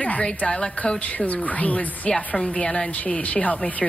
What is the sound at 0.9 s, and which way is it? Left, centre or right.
A woman's voice, left.